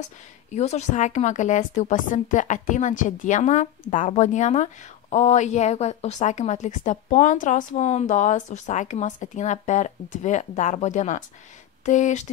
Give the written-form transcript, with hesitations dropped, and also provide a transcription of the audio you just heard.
Jūs užsakymą galėsite jau pasiimti ateinančią dieną, darbo dieną, o jeigu užsakymą atliksite po 2 valandos, užsakymas ateina per 2 darbo dienas. Tai štai.